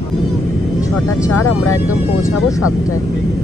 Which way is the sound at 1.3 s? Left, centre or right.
Left.